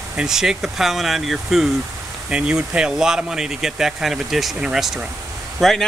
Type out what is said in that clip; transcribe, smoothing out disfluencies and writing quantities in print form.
And shake the pollen onto your food, and you would pay a lot of money to get that kind of a dish in a restaurant. Right now,